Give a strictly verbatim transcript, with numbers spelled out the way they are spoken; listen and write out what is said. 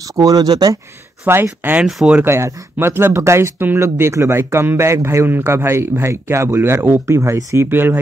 Score हो जाता है five and four का यार। मतलब गाइस तुम लोग देख लो भाई कमबैक भाई उनका, भाई भाई क्या बोलूं यार, ओपी भाई, सीपीएल भाई।